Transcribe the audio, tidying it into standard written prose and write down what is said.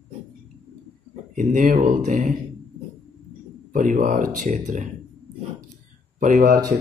हिंदी में बोलते हैं परिवार क्षेत्र। परिवार क्षेत्र।